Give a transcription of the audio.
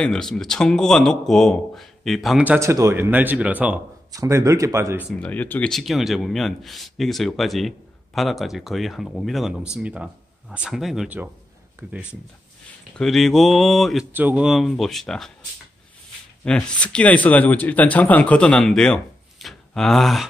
넓습니다. 층고가 높고 이 방 자체도 옛날 집이라서 상당히 넓게 빠져 있습니다. 이쪽에 직경을 재보면 여기서 여기까지 바닥까지 거의 한 5m가 넘습니다. 상당히 넓죠. 그렇게 되어 있습니다. 그리고 이쪽은 봅시다. 네, 습기가 있어가지고 일단 장판 걷어놨는데요.